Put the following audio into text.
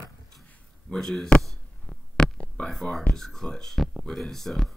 Which is by far just clutch within itself.